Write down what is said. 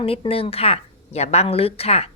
นิดนึงค่ะ อย่าบั้งลึกค่ะ